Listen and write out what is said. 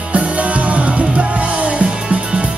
Along goodbye.